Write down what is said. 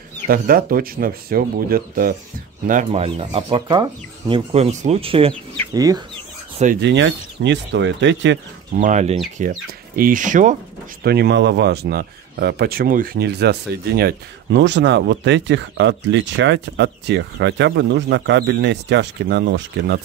Тогда точно все будет нормально. А пока ни в коем случае их соединять не стоит. Эти маленькие. И еще, что немаловажно, почему их нельзя соединять, нужно вот этих отличать от тех. Хотя бы нужно кабельные стяжки на ножке.